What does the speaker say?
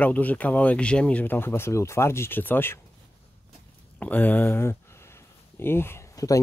Duży kawałek ziemi, żeby tam chyba sobie utwardzić czy coś. I tutaj.